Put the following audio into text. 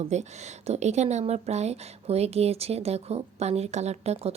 হবে। তো এখানে আমার প্রায় হয়ে গিয়েছে। দেখো পানির কালারটা কত।